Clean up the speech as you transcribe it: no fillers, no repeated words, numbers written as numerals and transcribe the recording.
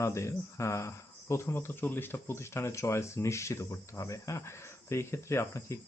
আপনাদের প্রথমত 40টা প্রতিষ্ঠানের চয়েস নিশ্চিত করতে হবে। হ্যাঁ, তো এই ক্ষেত্রে আপনাকে